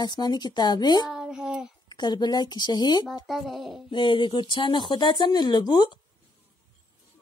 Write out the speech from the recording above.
आसमानी किताबें। चार है। करबला की शहीद। 72 है। Very good. छाना खुदा चम लबू।